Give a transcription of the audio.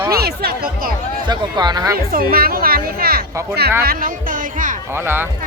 นี่เสื้อกกอก เสื้อกกอกนะครับ ส่งมาเมื่อวานนี้ค่ะ ขอบคุณครับ จากร้านน้องเตยค่ะ อ๋อเหรอ